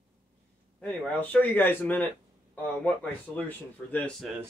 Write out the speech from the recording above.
Anyway, I'll show you guys a minute what my solution for this is.